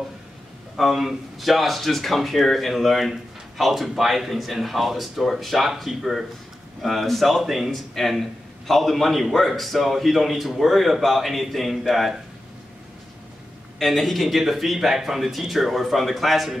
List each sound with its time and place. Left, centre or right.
0.7 s speech: centre
13.7 s speech: centre